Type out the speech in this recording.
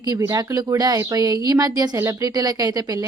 విడాకులు కూడా అయిపోయాయి. ఈ మధ్య సెలబ్రిటీలకైతే పెళ్లి.